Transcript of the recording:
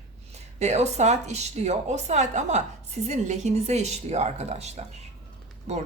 Ve o saat işliyor. O saat ama sizin lehinize işliyor arkadaşlar. Burada.